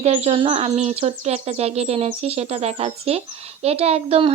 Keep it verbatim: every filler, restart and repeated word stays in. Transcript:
জন্য আমি ছোট্ট একটা জ্যাকেট এনেছি, সেটা দেখাচ্ছি। এটা একদম।